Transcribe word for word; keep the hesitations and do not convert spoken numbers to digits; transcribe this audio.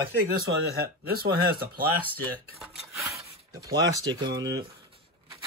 I think this one this one has the plastic, the plastic on it.